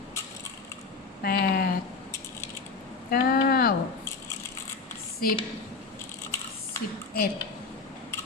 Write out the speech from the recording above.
8 9 10 11